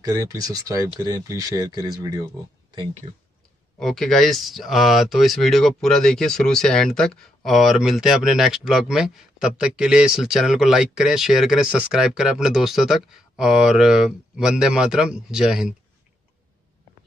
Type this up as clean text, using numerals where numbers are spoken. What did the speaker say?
करें, please subscribe करें, please share करें इस वीडियो को। Thank you. Okay guys, तो इस वीडियो को पूरा देखिए शुरू से एंड तक, और मिलते हैं अपने नेक्स्ट ब्लॉग में। तब तक के लिए इस चैनल को लाइक करें, शेयर करें, सब्सक्राइब करें अपने दोस्तों तक। और वंदे मातरम, जय हिंद।